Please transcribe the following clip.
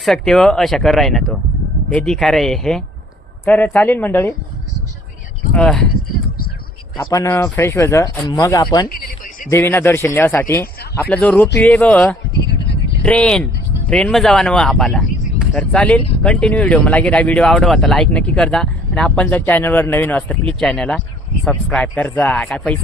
सकते हो अशा कर रही ना तो हे दिखा रहे हे. तर चालेल मंडळी, आपण फ्रेश व्हायचं आणि मग आपण देवीना दर्शन लेवासाठी आपला जो रोपवे व ट्रेनमध्ये जावानं व आपल्याला. तर चालेल, कंटिन्यू व्हिडिओ मला की व्हिडिओ आवडवा तर लाईक नक्की करजा आणि आपण जर चॅनलवर नवीन असतं प्लीज चॅनलला सबस्क्राईब करजा. काय पैसे.